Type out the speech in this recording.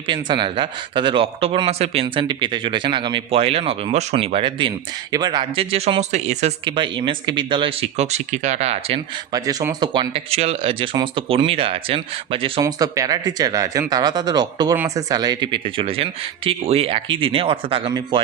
পেনশনাররা তাদের অক্টোবর মাসের পেনশনটি পেতে চলেছেন আগামী 1 নভেম্বর শনিবারের দিন। এবার রাজ্যের যে সমস্ত এসএসকে বা এমএসকে বিদ্যালয়ের শিক্ষক শিক্ষিকারা আছেন বা যে সমস্ত কন্ট্রাকচুয়াল যে সমস্ত কর্মীরা আছেন বা যে সমস্ত প্যারা টিচাররা আছেন, তারা তাদের অক্টোবর মাসের স্যালারিটি পেতে চলেছেন ঠিক ওই একই দিনে, অর্থাৎ আগামী